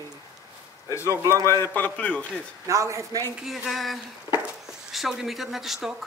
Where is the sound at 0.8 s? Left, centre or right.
Left.